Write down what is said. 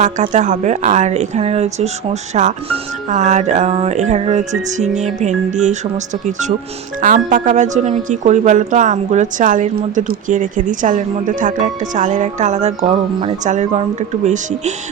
পাকাতে হবে। আর এখানে রয়েছে শসা, আর এখানে রয়েছে ঝিঙে, ভেন্ডি, এই সমস্ত কিছু। আম পাকাবার জন্য আমি কি করি বলো তো, আমগুলো চালের মধ্যে ঢুকিয়ে রেখে দিই। চালের মধ্যে থাকলে একটা চালের একটা আলাদা গরম, মানে চালের গরমটা একটু বেশি।